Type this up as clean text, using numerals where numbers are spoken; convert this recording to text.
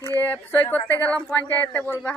সই করতে গেলাম পঞ্চায়েতে, বলবে।